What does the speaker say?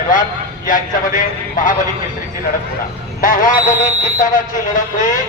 पैलवान यांच्यामध्ये महाबली केसरीची लढत होणार. महाबली किताबाची लढत होईल.